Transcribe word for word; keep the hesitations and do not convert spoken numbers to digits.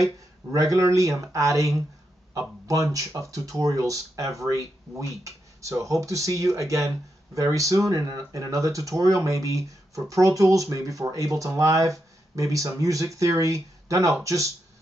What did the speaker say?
Regularly, I'm adding a bunch of tutorials every week. So hope to see you again very soon in, a, in another tutorial, maybe for Pro Tools, maybe for Ableton Live, maybe some music theory. Don't know, just